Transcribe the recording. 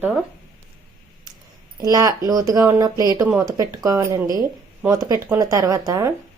ఇలా లోతుగా ఉన్న ప్లేటు మూత పెట్టుకోవాలండి. మూత పెట్టుకున్న తర్వాత.